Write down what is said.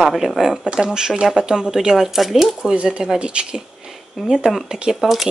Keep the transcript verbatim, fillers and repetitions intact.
Потому что я потом буду делать подливку из этой водички. Мне там такие палки.